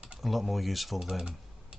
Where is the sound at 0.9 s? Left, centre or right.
Centre.